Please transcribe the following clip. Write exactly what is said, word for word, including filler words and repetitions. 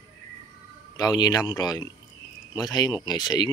Bao nhiêu năm rồi mới thấy một nghệ sĩ.